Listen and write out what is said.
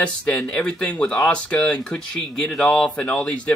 And everything with Asuka and could she get it off and all these different